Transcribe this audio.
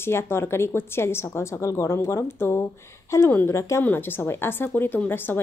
আর তরকারি করছি আজ সকাল সকাল গরম গরম। তো হ্যালো বন্ধুরা, কেমন আছো সবাই? আশা করি তোমরা সবাই।